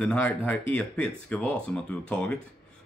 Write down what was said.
Det här EP:t ska vara som att du har tagit.